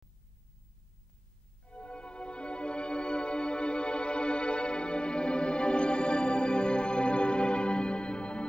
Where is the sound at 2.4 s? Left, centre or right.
Left.